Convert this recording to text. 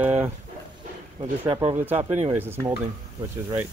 We'll just wrap over the top anyways. It's molding, which is right.